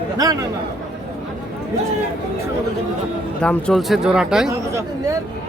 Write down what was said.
দাম চলছে জোড়াটাই।